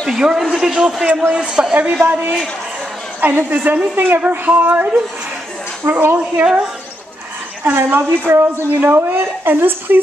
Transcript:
For your individual families, for everybody. And if there's anything ever hard, we're all here. And I love you girls, and you know it. And just please.